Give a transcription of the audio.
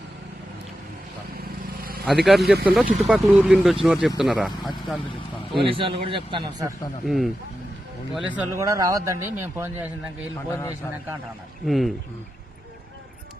అధికారులు చెప్తున్నారా, చుట్టుపక్కల ఊర్ల నుండి వచ్చిన వారు చెప్తున్నారా? అధికారులు చెప్తాను. పోలీసు వాళ్ళు కూడా చెప్తున్నారు సార్. పోలీసు వాళ్ళు కూడా రావద్దండి, మేము ఫోన్ చేసినాక, వీళ్ళు ఫోన్ చేసినాక అంటున్నారు.